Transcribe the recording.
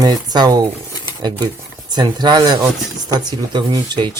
Całą jakby centralę od stacji lutowniczej.